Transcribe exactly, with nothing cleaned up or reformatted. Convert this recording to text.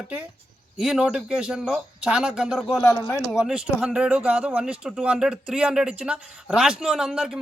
కాబట్టి ఈ నోటిఫికేషన్లో చాలా గందరగోళాలు ఉన్నాయి. నువ్వు one is to hundred కాదు, one is to two hundred, three hundred ఇచ్చిన రాసిన అందరికీ.